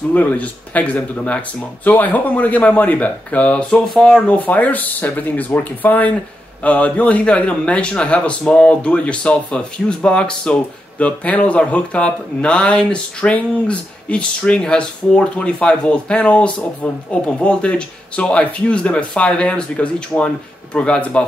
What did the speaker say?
Literally just pegs them to the maximum. So I hope I'm gonna get my money back. So far, no fires. Everything is working fine. The only thing that I didn't mention, I have a small do-it-yourself fuse box. So the panels are hooked up, 9 strings. Each string has 4 25-volt panels, open voltage. So I fuse them at 5 amps because each one provides about